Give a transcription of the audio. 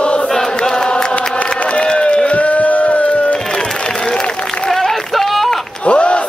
セレッソ。